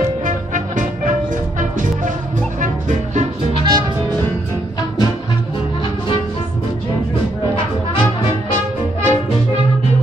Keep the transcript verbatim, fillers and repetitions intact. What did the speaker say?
(no speech)